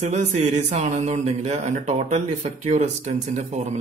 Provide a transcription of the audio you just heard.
Series ആണെന്നുണ്ടെങ്കിൽ അതിന്റെ total effective റെസിസ്റ്റൻസിന്റെ ഫോർമുല.